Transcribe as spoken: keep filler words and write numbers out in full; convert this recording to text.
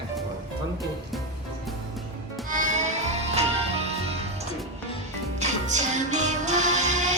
ท่อนฮุก เธอไม่ไหว